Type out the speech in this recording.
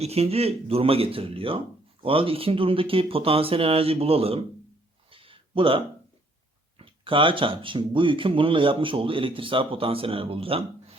İkinci duruma getiriliyor. O halde ikinci durumdaki potansiyel enerjiyi bulalım. Bu da K çarpı. Şimdi bu yükün bununla yapmış olduğu elektriksel potansiyel enerji bulacağım.